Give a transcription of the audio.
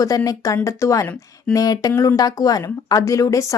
തന്നെ കണ്ടെത്തുവാനും നേട്ടങ്ങളുണ്ടാക്കുവാനും അതിലൂടെ.